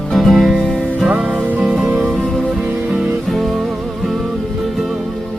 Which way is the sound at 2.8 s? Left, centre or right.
Centre.